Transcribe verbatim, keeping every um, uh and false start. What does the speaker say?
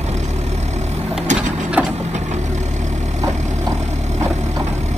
(no speech)